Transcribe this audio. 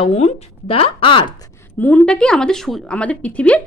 The earth. মুনটাকে আমাদের পৃথিবীর।